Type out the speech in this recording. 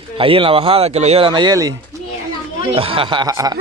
Ahí en la bajada que lo lleva la Nayeli. Mira la Mónica.